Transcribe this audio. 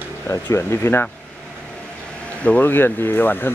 chuyển đi phía nam. Đầu gỗ Đức Hiền thì bản thân.